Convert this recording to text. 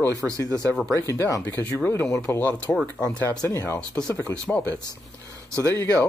Really foresee this ever breaking down because you really don't want to put a lot of torque on taps anyhow, specifically small bits. So there you go.